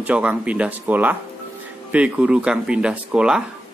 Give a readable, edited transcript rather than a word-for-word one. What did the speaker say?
Kang pindah sekolah, B. Guru kang pindah sekolah.